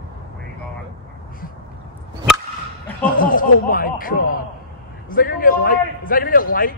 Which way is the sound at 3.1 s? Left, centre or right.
Left.